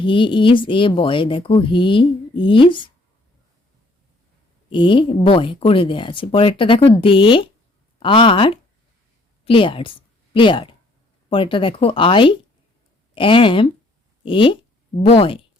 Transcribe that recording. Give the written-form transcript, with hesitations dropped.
He is a boy. দেখো, he is a boy করে দেওয়া আছে। পরেরটা দেখো, They are players, player. পরেরটা দেখো, I am a boy.